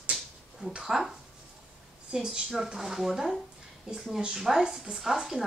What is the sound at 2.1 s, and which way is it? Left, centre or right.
Speech, centre.